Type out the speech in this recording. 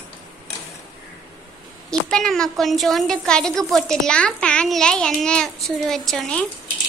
இப்போ நம்ம கொஞ்சோண்டு கடுகு போட்டுடலாம். பேனில் எண்ணெய் சுடு வச்சோன்னே.